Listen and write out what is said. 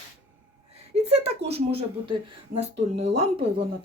І це також може бути настольною лампою, вона.